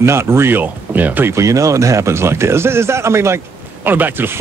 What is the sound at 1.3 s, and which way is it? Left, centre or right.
Speech, right.